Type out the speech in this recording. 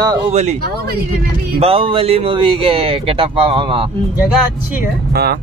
Baahubali, Baahubali movie के कटप्पा मामा। जगह अच्छी है। हाँ।